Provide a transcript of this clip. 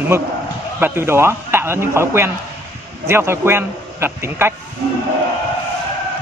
Mực và từ đó tạo ra những thói quen, gieo thói quen, gặt tính cách.